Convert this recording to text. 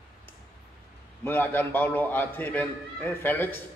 เมื่ออาจารย์เปาโลอาที่เป็นเฟลิกซ์